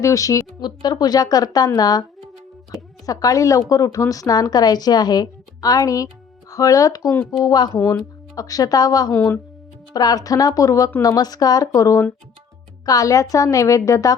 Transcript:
दिवशी उत्तर पूजा करताना सकाळी लवकर उठून स्नान करायचे आहे आणि हळद कुंकू वाहून, अक्षता वाहून, प्रार्थनापूर्वक नमस्कार करून काल्याचा नैवेद्य.